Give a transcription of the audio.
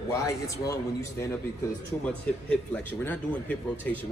Why it's wrong when you stand up? Because too much hip flexion. We're not doing hip rotation.